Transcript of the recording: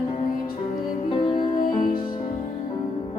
Every tribulation.